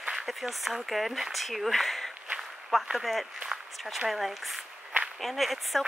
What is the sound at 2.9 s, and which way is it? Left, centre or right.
Speech, centre.